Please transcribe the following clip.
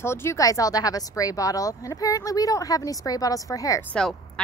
Told you guys all to have a spray bottle, and apparently we don't have any spray bottles for hair, so